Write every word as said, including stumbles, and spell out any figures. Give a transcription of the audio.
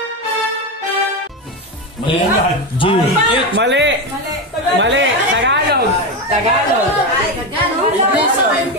Mali. G. Mali. Mali. Tagalog. Tagalog. Tagalog.